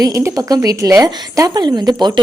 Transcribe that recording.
இந்த பக்கம் வீட்டுல தாப்பால வந்து போட்டு.